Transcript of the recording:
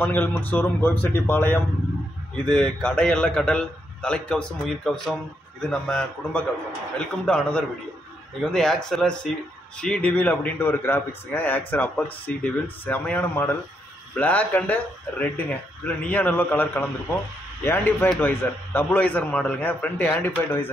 Helmet showroom, Gobichettipalayam. இது கடையல்ல கடல், தலைக்கவசம் உயிர்கவசம், இது நம்ம குடும்ப கவசம். Welcome to another video. இன்றைக்கி வந்து ஆக்சரில் ஷி டிவில் அப்படின்ட்டு ஒரு கிராஃபிக்ஸுங்க. ஆக்சர் அப்பக்ஸ் சி டிவில், செமையான model, Black and ரெட்டுங்க. இதில் neon yellow colour கலந்துருக்கும். ஆன்டிஃபைட் visor, double visor மாடலுங்க. Front antified visor.